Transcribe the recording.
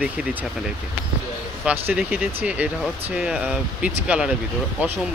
দেখিয়ে দিচ্ছি আপনাদেরকে। ফার্স্টে দেখিয়ে দিচ্ছি, এটা হচ্ছে পিচ কালারের ভিতরে।